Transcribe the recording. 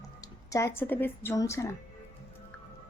চায়ের সাথে বেশ জমছে না?